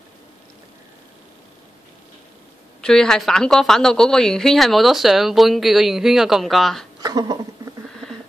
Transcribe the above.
仲要係反光反到嗰個圓圈係冇咗上半橛個圓圈嘅，覺唔覺啊？